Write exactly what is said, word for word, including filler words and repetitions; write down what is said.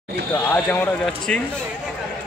এই তো আজ আমরা যাচ্ছি।